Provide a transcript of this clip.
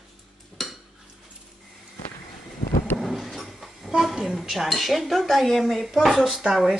Po tym czasie dodajemy pozostałe